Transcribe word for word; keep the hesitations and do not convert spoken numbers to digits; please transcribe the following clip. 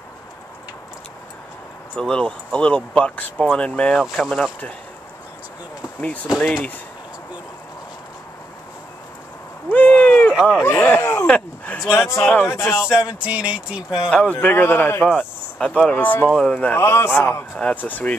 It's a little a little buck spawning male coming up to That's a good one. meet some ladies. That's a good one. Woo! Oh yeah. That's what I'm talking That's a about. seventeen, eighteen pounder. That was bigger than I thought. I thought it was smaller than that. Awesome. Wow, that's a sweetie.